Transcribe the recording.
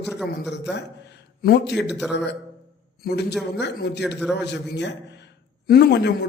கொடுத்துருக்க மந்திரத்தை 108 தடவை முடிஞ்சவங்க 108 தடவை ஜபிங்க. இன்னும் கொஞ்சம்.